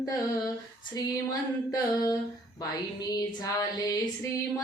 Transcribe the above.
श्रीमंत, बाई मी झाले श्रीमंत.